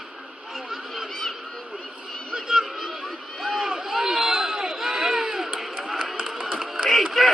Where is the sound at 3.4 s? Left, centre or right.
Centre.